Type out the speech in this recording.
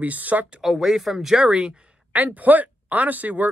Be sucked away from Jerry and put, honestly, where